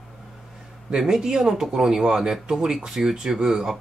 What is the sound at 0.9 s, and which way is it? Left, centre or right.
Speech, centre.